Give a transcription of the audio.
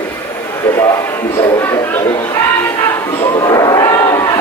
Coba bisa loncat jauh, bisa bergerak.